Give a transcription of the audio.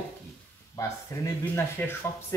কি বা শ্রেণীবিন্যাসের সবচেয়ে